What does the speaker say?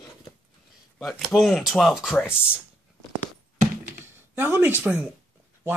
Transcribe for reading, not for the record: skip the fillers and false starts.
But boom, 12 Chris. Now let me explain why.